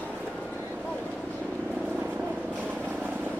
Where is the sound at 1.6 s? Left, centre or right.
Centre.